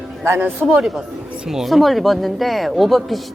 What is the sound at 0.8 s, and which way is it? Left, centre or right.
A woman's voice, centre.